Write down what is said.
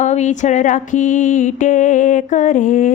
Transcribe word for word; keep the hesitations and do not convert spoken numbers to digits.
અવિચળ રાખી tech રે.